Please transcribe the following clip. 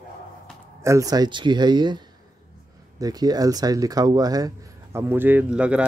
L size की है ये, देखिए एल साइज लिखा हुआ है। अब मुझे लग रहा